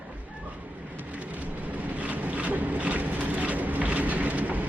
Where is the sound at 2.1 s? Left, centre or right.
Right.